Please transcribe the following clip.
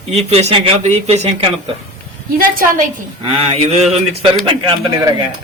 ಈ ಪೇಸ್ ಹೆಂಗ್ ಕಾಣುತ್ತ? ಈ ಪೇಸ್ ಹೆಂಗ್ ಕಾಣುತ್ತ? ಇದ ಚಂದ ಐತಿ. ಹಾ, ಇದು ಒಂದಿಟ್ಟು ಸರಿ ತನಕ ಕಾಣ್ತಾನೆ ಇದ್ರಾಗ.